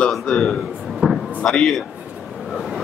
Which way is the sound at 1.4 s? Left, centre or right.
Centre.